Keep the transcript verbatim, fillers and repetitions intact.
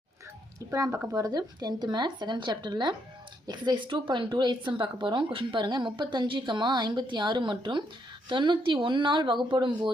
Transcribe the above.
இப்போ நான் பார்க்க போகிறது tenth maths second சாப்டரில் exercise two point two eight sum பார்க்க போகிறோம். கொஷின் பாருங்கள். முப்பத்தஞ்சு கமா ஐம்பத்தி ஆறு மற்றும் தொண்ணூற்றி ஒன்றால் வகுப்படும் போது.